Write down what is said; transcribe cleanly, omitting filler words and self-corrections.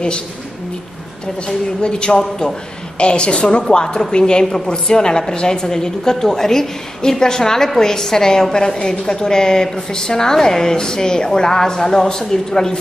36 diviso 2, 18, se sono 4, quindi è in proporzione alla presenza degli educatori. Il personale può essere educatore professionale, se o l'ASA, l'OS, addirittura.